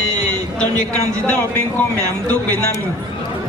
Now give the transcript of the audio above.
Tɔnye candidat wo be ŋkɔ mea, ŋdo gbe na mi.